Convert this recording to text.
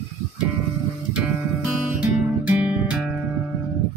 (no speech)